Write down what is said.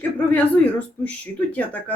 Пров'язу і розпущу. І тут я така.